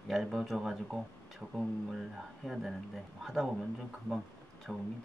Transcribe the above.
얇아져 가지고 적응을 해야 되는데 하다 보면 좀 금방 적응이.